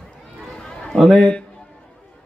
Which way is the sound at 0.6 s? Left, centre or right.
Centre.